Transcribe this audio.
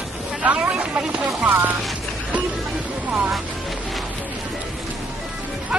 然后为什么一直滑？为什么一直滑？